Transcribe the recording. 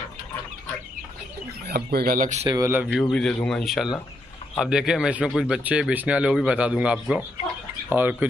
मैं आपको एक अलग से वाला व्यू भी दे दूंगा इंशाल्लाह। आप देखें, मैं इसमें कुछ बच्चे बेचने वाले वो भी बता दूंगा आपको, और कुछ।